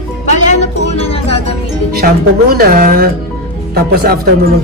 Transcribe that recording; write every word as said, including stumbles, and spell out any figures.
Bali, ano po una nang gagamitin? Shampoo muna. Tapos after mo mag